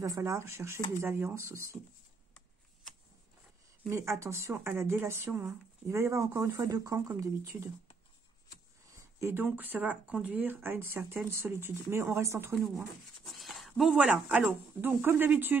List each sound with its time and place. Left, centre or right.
0.0 s speech: right
3.9 s speech: right
9.3 s speech: right
13.3 s a sound: centre
13.9 s speech: centre
14.8 s speech: right